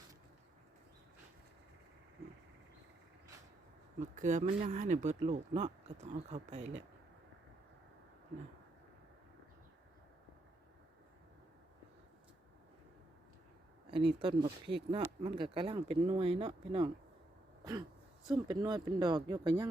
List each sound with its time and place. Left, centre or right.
4.0 s speech: right
13.9 s speech: centre
18.3 s speech: centre